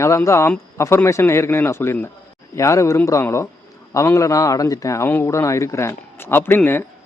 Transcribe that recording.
அதான் வந்து அஃபர்மேஷன் ஏற்கனவே நான் சொல்லியிருந்தேன். யாரை விரும்புகிறாங்களோ அவங்கள நான் அடைஞ்சிட்டேன், அவங்க கூட நான் இருக்கிறேன் அப்படின்னு.